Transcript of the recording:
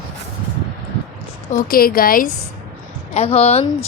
Okay guys, এখন।